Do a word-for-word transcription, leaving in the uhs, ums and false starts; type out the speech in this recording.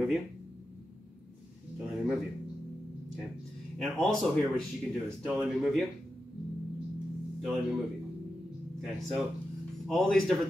Move you. Don't let me move you. Okay. And also here, what you can do is don't let me move you. Don't let me move you. Okay. So all these different